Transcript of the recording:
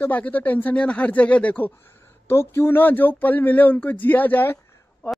हो, बाकी तो टेंशन यार हर जगह देखो, तो क्यों ना जो पल मिले उनको जिया जाए। और।